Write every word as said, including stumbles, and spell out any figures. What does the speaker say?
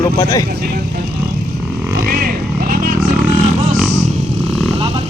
Lupad ay. Okay, salamat sa mga boss. Salamat.